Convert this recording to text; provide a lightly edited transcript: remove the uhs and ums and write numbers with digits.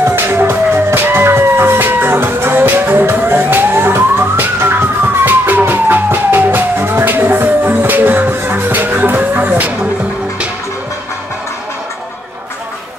(no speech)